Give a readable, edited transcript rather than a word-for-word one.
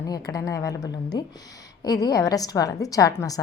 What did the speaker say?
ఎక్కడైనా అవైలబుల్ ఉంది. ఇది ఎవరెస్ట్ వాళ్ళది చాట్ మసాలా.